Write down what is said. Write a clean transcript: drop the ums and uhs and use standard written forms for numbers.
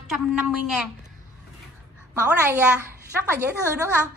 150.000. Mẫu này rất là dễ thương đúng không?